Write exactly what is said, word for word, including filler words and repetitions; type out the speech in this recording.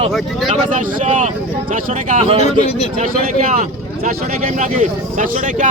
চারশো, চারশো টাকা, চারশো টাকা, চারশো টাকা, এমরাগে চারশো টাকা।